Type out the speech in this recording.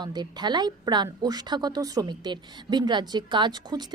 ঠেলায় প্রাণ ওষ্ঠাগত শ্রমিকদের। ভিন রাজ্যে কাজ খুঁজতে।